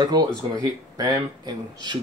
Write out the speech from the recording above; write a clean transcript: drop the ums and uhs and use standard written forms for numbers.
Circle is going to hit bam and shoot.